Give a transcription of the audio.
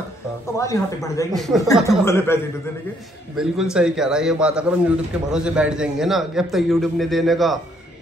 तो बाल यहाँ तक बढ़ जाएंगे, यूट्यूब वाले पैसे नहीं देने के। बिल्कुल सही कह रहा है ये बात। अगर हम यूट्यूब के भरोसे बैठ जाएंगे ना कि अब तक यूट्यूब ने देने का।